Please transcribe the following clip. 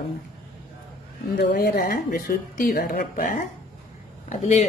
இந்த ஒயரை இப்படி சுற்றி வர்றப்ப அதுலேயே.